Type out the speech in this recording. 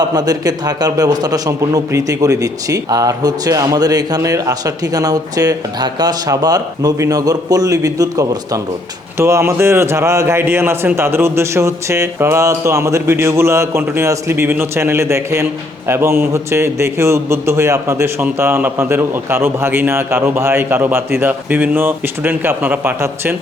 আপনাদেরকে থাকার ব্যবস্থাটা সম্পূর্ণ ফ্রিতে করে দিচ্ছি। আর হচ্ছে আমাদের এখানের আসার ঠিকানা হচ্ছে ঢাকা সাভার নবীনগর পল্লী বিদ্যুৎ কবরস্থান রোড। তো আমাদের যারা গার্ডিয়ান আছেন তাদের উদ্দেশ্য হচ্ছে, তারা তো আমাদের ভিডিওগুলো কন্টিনিউয়াসলি বিভিন্ন চ্যানেলে দেখেন এবং হচ্ছে দেখে উদ্বুদ্ধ হয়ে আপনাদের সন্তান, আপনাদের কারো ভাগিনা, কারো ভাই, কারো ভাতিজা, বিভিন্ন স্টুডেন্টকে আপনারা পাঠাচ্ছেন।